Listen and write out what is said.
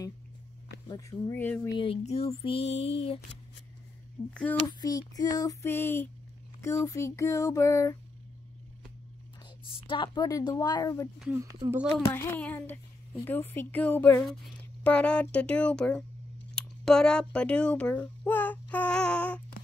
Looks really, really goofy. Goofy, goofy, goofy goober. Stop putting the wire below my hand. Goofy goober. Ba-da-da-doober. Ba-da-ba-doober. Wah-ha.